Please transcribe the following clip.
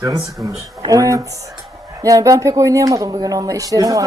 Canı sıkılmış. Evet. Yani ben pek oynayamadım bugün onunla. İşlerim var.